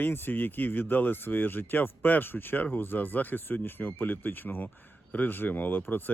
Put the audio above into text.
Українців, які віддали своє життя в першу чергу за захист сьогоднішнього політичного режиму. Але про це.